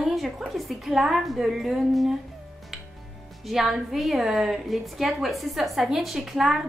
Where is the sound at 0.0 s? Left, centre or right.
Centre.